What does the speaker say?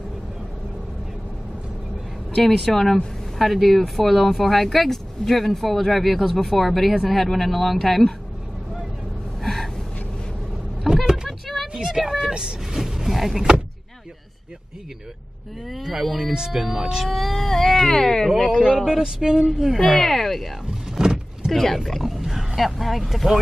Jamie's showing him how to do 4 low and 4 high. Greg's driven four-wheel drive vehicles before, but he hasn't had one in a long time. I'm gonna put you on the He's got this. Yeah, I think so too. Now he does. Yep, he can do it. Probably won't even spin much. There's Oh, a little bit of spinning. There we go. Good job, Greg. Yep, now I get to follow.